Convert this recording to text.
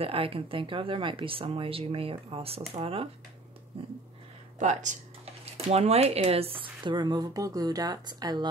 That I can think of. There might be some ways you may have also thought of. But one way is the removable glue dots. I love